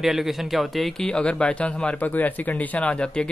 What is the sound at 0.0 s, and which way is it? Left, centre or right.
Speech, centre.